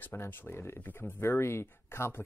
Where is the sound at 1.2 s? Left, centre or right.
Left.